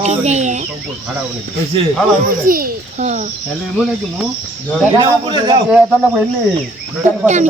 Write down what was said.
হয়েছে। তাহলে মনে কি মু? এটা উপরে যাও। আমি।